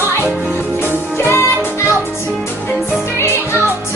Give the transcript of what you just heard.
Get out and stay out.